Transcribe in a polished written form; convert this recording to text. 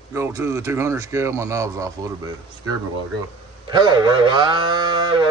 Go to the 200 scale. My knob's off a little bit. Scared me a while ago. Hello, worldwide.